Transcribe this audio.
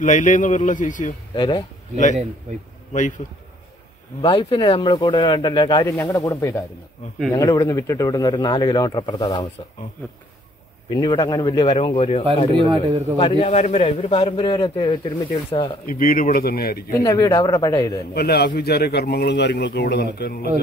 ലൈല എന്ന് പേരുള്ള ചേച്ചിയോ? വൈഫിനെ നമ്മൾ കൂടെ കണ്ടല്ലേ കാര്യം, ഞങ്ങളുടെ കുടുംബം ഇതായിരുന്നു. ഞങ്ങൾ ഇവിടുന്ന് വിറ്റിട്ട് ഇവിടുന്ന് ഒരു 4 കിലോമീറ്റർ അപ്പുറത്താണ് താമസം. പിന്നെ ഇവിടെ അങ്ങനെ വലിയ വരവും കോരും പാരമ്പര്യം. ഇവർ പാരമ്പര്യ തിരുമ്മ ചികിത്സ. ഈ വീട് ഇവിടെ തന്നെയായിരിക്കും. പിന്നെ വീട് അവരുടെ പഴയ ഇത് തന്നെ. വല്ല ആഭിചാര കർമ്മങ്ങളും കാര്യങ്ങളൊക്കെ ഇവിടെ നടക്കാനുള്ള.